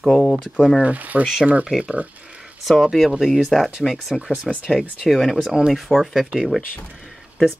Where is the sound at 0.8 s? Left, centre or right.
Right.